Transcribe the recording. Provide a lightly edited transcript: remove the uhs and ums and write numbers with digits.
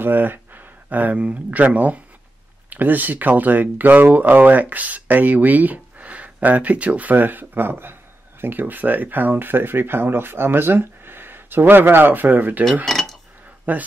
A Dremel. This is called a GOOXAWE. I picked it up for about, I think it was £30, £33 off Amazon. So without further ado, let's